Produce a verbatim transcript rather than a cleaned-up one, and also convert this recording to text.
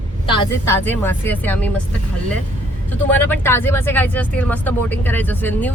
ताजे ताजे मासे असे आम्ही मस्त खाल्ले. सो तुम्हाला पण ताजे मासे खायचे असतील, मस्त बोटिंग करायचं असेल, न्यू.